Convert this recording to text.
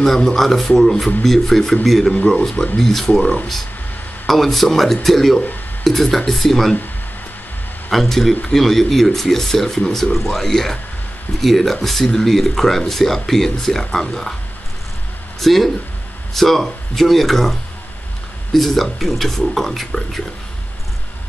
Have no other forum for bear them grouse but these forums. And when somebody tell you, it is not the same until you hear it for yourself, you know, say, well, boy, yeah, you hear that, I see the lady cry, I see her pain, I see her anger. See? So, Jamaica, this is a beautiful country, brethren.